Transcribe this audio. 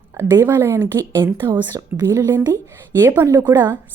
దేవాలయానికి ఎంతో అవసరం. వీలు లేనిది ఏ పనులు కూడా.